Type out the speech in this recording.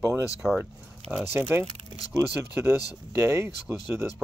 Bonus card. Same thing, exclusive to this day, exclusive to this.